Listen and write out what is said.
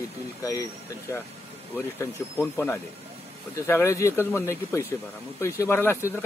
येथील काही त्यांच्या वरिष्ठांचे फोन पण आले, पण ते सगळ्याची एकच म्हणणं आहे की पैसे भरा. मग पैसे भरायला असते तर.